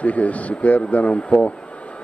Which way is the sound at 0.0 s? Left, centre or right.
Left.